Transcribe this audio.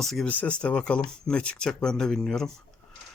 Gibi ses de bakalım ne çıkacak ben de bilmiyorum.